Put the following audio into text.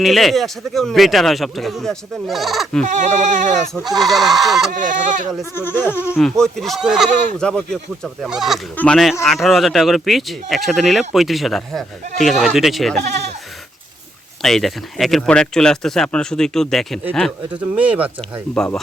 নিলে যদি একসাথে কেউ নেয়, বেটার হয় সব থেকে। যদি একসাথে নেয়, মোটামুটি 36 দাম হচ্ছে, ওখান থেকে 1000 টাকা লেস করে দিয়ে 35 করে দেবো এবং যাবতীয় খুচরাপাতি আমরা দিয়ে দেবো। মানে 18,000 টাকা করে পিস, একসাথে নিলে 35,000। হ্যাঁ ভাই। ঠিক আছে ভাই, দুইটাই ছেড়ে দেন। এই দেখেন, একের পর এক চলে আসতেছে, আপনারা শুধু একটু দেখেন। হ্যাঁ, এটা হচ্ছে মেয়ে বাচ্চা ভাই। বাবা।